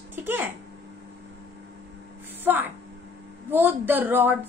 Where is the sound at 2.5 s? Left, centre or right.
Centre.